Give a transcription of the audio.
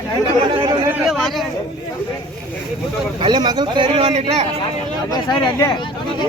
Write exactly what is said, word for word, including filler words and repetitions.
ಅಲ್ಲೇ ಮಗಲ್ ಸೇರಿ ಒಂದಿಟ್ರೆ. ಅಲ್ಲೇ ಸರ್, ಅಲ್ಲೇ.